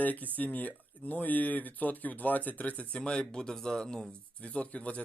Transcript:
Деякі сім'ї, ну і відсотків 20-30 сімей буде ну, відсотків 20.